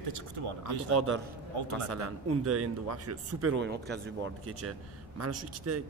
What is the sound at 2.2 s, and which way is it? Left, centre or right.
A man's voice, right.